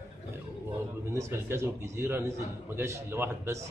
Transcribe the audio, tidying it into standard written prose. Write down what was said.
وبالنسبة لكازينو الجزيرة نزل ما جاش الا واحد بس.